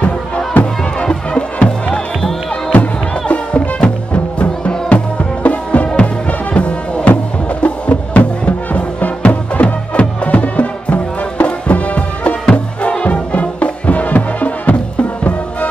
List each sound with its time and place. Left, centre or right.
0.6 s music: left
0.9 s music: left
2.7 s music: left